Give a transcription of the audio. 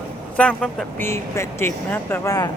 สร้างตั้งแต่ปี 87 นะ แต่ว่า